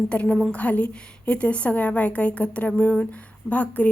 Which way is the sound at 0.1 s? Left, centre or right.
Centre.